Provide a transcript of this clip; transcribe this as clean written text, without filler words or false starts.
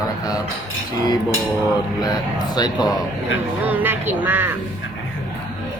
นะครับทีโบนและไส้กรอก น่ากินมาก